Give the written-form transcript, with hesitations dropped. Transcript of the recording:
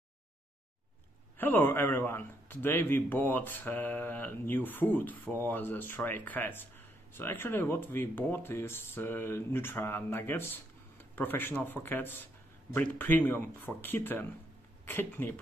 Hello everyone! Today we bought new food for the stray cats. So actually what we bought is Nutranuggets, professional for cats, breed premium for kitten, catnip.